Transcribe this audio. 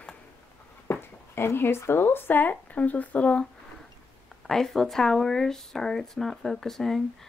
And here's the little set. Comes with little Eiffel Towers. Sorry, it's not focusing.